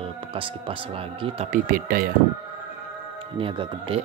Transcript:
bekas kipas lagi, tapi beda ya. Ini agak gede.